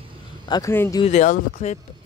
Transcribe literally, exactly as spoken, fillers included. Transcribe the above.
I couldn't do the other clip.